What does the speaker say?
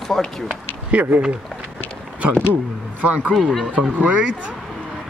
Fuck you. Here, here, here. Fanculo. Fanculo. Fanculo. Wait.